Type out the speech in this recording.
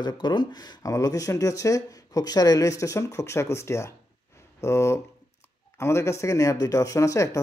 যোগাযোগ করুন। আমার লোকেশনটি হচ্ছে খোকসা রেলওয়ে স্টেশন, খোকসা, কুষ্টিয়া। তো আমাদের কাছ থেকে নেওয়ার দুইটা অপশন আছে, একটা।